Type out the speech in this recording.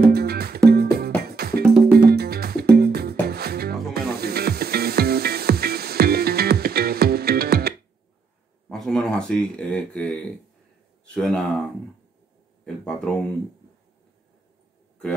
Más o menos así. Más o menos así es que suena el patrón.